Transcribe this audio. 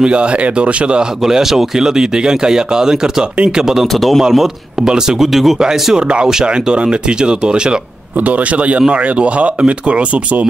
Ah ee doorashada golayaasha wakiilada iyo deegaanka ayaa qaadan karta in ka badan 7 maalmood, balse guddigu waxay si hordhaca u shaacin doonaan natiijada doorashada. Doorashada ayaa nooceedu ahaa mid ku cusub.